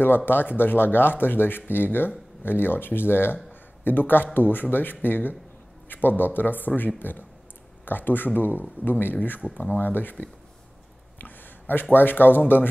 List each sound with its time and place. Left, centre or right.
0.0 s a man's voice: left
11.1 s a man's voice: left